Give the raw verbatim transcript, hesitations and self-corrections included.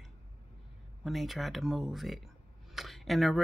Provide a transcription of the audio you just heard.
when they tried to move it. And the